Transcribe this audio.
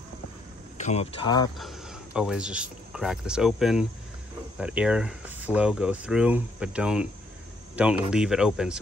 Come up top, always just crack this open, let air flow go through, but don't leave it open.